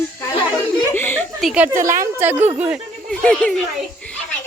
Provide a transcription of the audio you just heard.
तिकडचं लांबचा गुगू आहे.